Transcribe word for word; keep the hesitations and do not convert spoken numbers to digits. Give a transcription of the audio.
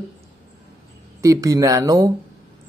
T B Nano.